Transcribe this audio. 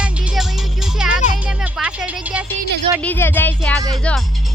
DJ વયું ગયું છે આગળ ને અમે પાછળ રહી ગયા છીએ ને જો ડીજે જાય છે આગળ જો.